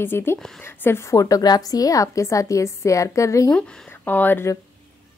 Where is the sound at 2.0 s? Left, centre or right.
Left.